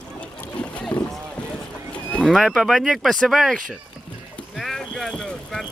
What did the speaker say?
Na, pabandyk pasivaikščiot. Negaliu, per.